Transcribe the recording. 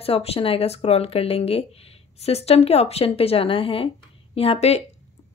Option आएगा, scroll कर लेंगे, सिस्टम के ऑप्शन पे जाना है। यहाँ पे।